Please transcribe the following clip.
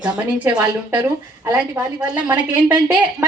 గమనించే వాళ్ళు ఉంటారు. అలాంటి వాళ్ళ వల్ల మనకేంటంటే.